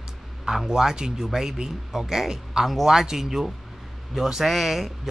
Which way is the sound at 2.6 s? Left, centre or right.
Centre.